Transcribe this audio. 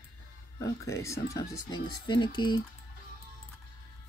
Okay, sometimes this thing is finicky.